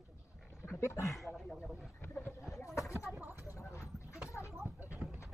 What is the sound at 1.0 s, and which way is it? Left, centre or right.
Speech, centre.